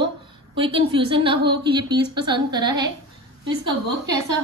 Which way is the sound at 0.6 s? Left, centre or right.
Centre.